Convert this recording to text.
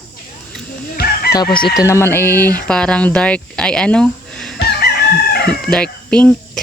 Tapos ito naman ay parang dark, ay ano, dark pink.